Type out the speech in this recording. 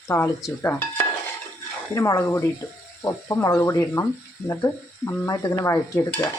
താളിച്ചു കേട്ടോ. പിന്നെ മുളക് പൊടി ഇട്ടു. ഒപ്പം മുളക് പൊടി ഇടണം. എന്നിട്ട് നന്നായിട്ടിങ്ങനെ വഴറ്റിയെടുക്കുക.